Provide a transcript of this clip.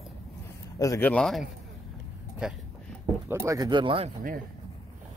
That's a good line. Okay. Looked like a good line from here.